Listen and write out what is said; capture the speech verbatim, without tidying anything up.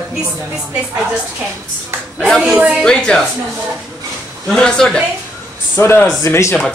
This this place I just can't. Alafu waiter. No more. Kuna soda? Soda zimeisha but.